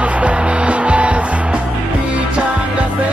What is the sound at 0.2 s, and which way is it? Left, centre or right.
Music, right.